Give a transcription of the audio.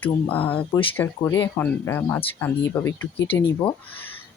একটু পরিষ্কার করে এখন মাঝখান দিয়ে এভাবে একটু কেটে নিব।